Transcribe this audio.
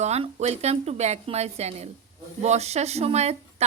Welcome to back my channel. বর্ষার সময়।